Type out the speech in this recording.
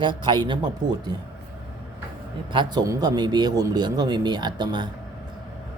ใครนะมาพูดเนี่ย พระสงฆ์ก็ไม่มีห่มเหลืองก็ไม่มีอาตมา